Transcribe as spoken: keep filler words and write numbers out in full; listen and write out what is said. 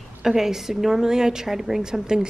Okay, so normally I try to bring something